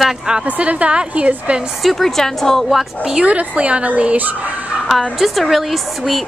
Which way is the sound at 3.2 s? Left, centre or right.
Right.